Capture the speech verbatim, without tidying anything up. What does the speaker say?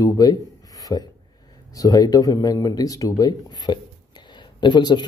two by five. So height of embankment is two by five. Now if I substitute